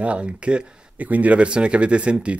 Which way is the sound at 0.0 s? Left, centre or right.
Right.